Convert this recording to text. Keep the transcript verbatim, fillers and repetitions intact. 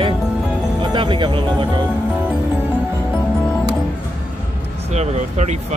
I'll definitely give it another go. So there we go, thirty-five.